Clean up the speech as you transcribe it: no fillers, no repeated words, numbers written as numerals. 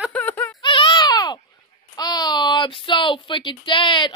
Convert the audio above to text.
Oh! Oh, I'm so freaking dead.